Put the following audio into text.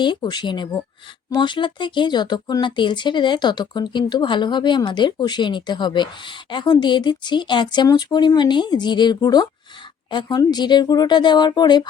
দিয়ে কষিয়ে নেব। মশলার থেকে যতক্ষণ না তেল ছেড়ে দেয় ততক্ষণ কিন্তু ভালোভাবে আমাদের কষিয়ে নিতে হবে। এখন দিয়ে দিচ্ছি 1 চামচ পরিমাণে জিরের গুঁড়ো। এখন জিরের গুঁড়োটা দেওয়ার পরে।